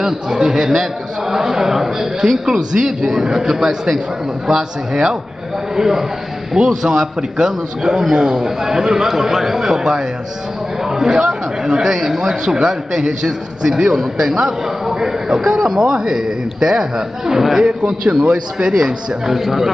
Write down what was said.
De remédios, que inclusive, aqui parece que tem base real, usam africanos como cobaias. Não tem, em muitos lugares não tem registro civil, não tem nada. O cara morre, enterra e continua a experiência.